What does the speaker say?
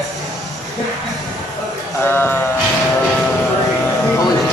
Holy.